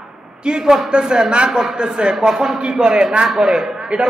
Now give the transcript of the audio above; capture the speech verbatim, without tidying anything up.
কি করতেছে না করতেছে, কখন কি করে না করে, এটার।